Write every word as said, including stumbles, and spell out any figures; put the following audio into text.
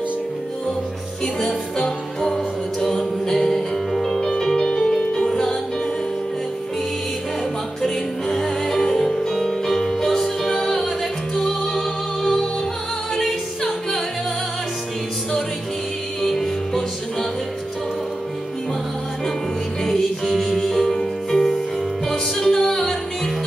Όχι, δεν θα πω το ναι. Ουρανέ, φίλε μακρινέ, πώς να δεχτώ άλλης αγκαλιά στη στοργή, πώς να δεχτώ, μάνα μου είναι η γη, πώς να αρνηθώ.